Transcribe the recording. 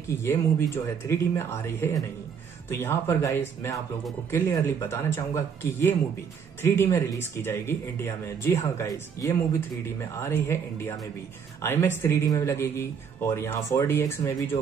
कि ये मूवी जो है 3D में आ रही है या नहीं। तो यहाँ पर गाइस मैं आप लोगों को क्लियरली बताना चाहूंगा कि ये मूवी 3D में रिलीज की जाएगी इंडिया में। जी हाँ गाइस, ये मूवी 3D में आ रही है इंडिया में भी, IMAX 3D में भी लगेगी और यहाँ 4DX में भी जो।